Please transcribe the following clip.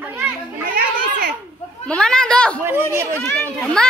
ꯃꯃꯥ ꯅꯥꯟꯗꯣ꯫ ꯃꯃꯥ꯫